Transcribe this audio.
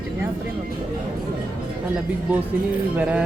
ഞാൻ അത്രയും നോക്കുന്നു. അല്ല, ബിഗ് ബോസിന് ഇവരെ.